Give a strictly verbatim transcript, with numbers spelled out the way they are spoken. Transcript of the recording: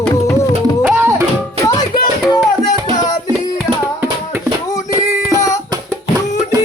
পাগল করে জানিয়া শুনিয়া। শুনিয়া।